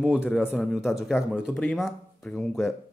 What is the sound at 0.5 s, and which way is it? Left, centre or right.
Speech, centre.